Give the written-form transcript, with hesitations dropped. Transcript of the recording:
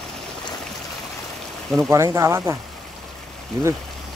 Nu koneng tah ala tah. Gitu.